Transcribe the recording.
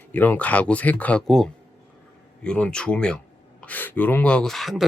이런 가구 색하고 이런 조명 이런 거하고 상당히.